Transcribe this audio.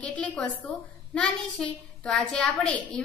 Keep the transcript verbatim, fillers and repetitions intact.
કેટલીક વસ્તુ નાની છે. તો આજે આપણે.